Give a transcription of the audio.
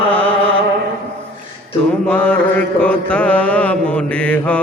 তোমার কথা মনে।